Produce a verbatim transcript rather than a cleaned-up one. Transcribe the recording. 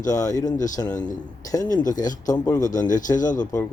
이런 데서는 태연님도 계속 돈 벌거든. 내 제자도 벌고.